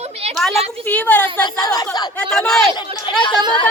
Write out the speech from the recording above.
వాళ్ళకు ఫీవర్ వస్తుంది సార్. ఏ తమ్ముడు, ఏ తమ్ముడు.